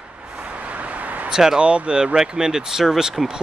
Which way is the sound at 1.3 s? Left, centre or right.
Centre.